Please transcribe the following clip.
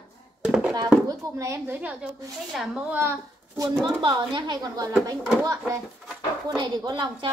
Và cuối cùng là em giới thiệu cho quý khách là mẫu khuôn móng bò nhé, hay còn gọi là bánh ú ạ. Đây, khuôn này thì có lòng treo.